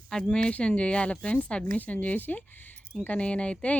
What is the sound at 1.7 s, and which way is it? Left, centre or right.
Speech, left.